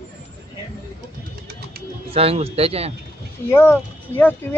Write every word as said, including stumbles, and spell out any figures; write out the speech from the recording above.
¿Saben usted ya? Si yo, si yo estuviera.